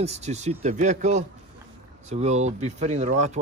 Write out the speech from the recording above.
To suit the vehicle. So we'll be fitting the right